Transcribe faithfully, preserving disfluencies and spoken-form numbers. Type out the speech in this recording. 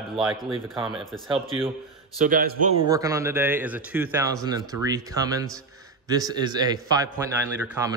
Like, leave a comment if this helped you. So guys, what we're working on today is a two thousand three Cummins. This is a five point nine liter common.